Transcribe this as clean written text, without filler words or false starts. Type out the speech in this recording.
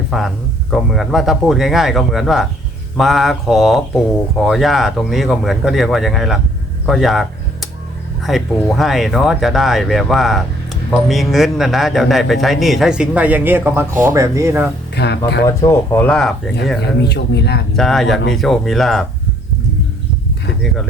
ฝันก็เหมือนว่าถ้าพูดง่าย ๆ ก็เหมือนว่า มาขอปู่ขอย่าตรงนี้ก็เหมือนก็เรียกว่ายังไงล่ะ ก็อยากให้ปู่ให้เนาะจะได้แบบว่า พอมีเงินนะจะได้ไปใช้หนี้ใช้สินไปอย่างเงี้ยก็มาขอแบบนี้เนาะ ครับ มาขอโชคขอลาภอย่างเงี้ย อยากมีโชคมีลาภ ใช่อยากมีโชคมีลาภ อืมครับ ทีนี้ก็